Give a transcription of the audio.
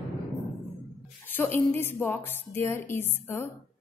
So in this box there is a